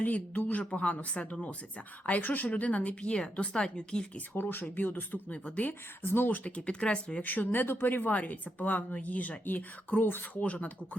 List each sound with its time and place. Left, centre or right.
0.0 s a woman's voice: left
2.0 s a woman's voice: left; by 4.0 s centre
4.4 s a woman's voice: left
6.0 s speech: left
6.7 s a woman's voice: left
7.2 s speech: left
10.0 s speech: left
10.4 s a woman's voice: left